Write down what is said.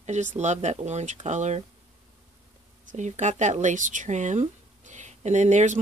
I just love that orange color. So you've got that lace trim. And then there's